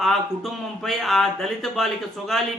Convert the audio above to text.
ఆ కుటుంబంపై ఆ దళిత బాలిక సుగాలి.